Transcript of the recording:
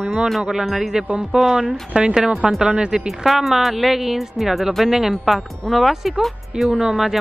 Muy mono, con la nariz de pompón. También tenemos pantalones de pijama, leggings. Mira, te los venden en pack. Uno básico y uno más